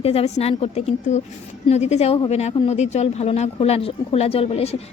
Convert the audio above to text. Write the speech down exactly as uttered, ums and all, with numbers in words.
যাবে স্নান করতে, কিন্তু নদীতে যাওয়া হবে না এখন, নদীর জল ভালো না, ঘোলা ঘোলা জল বলে।